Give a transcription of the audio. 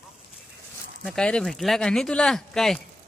ना काय रे, भेटला का नाही तुला काय?